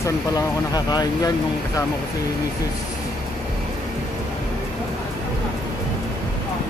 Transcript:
Saan pa lang ako nakakain dyan nung kasama ko si Mrs.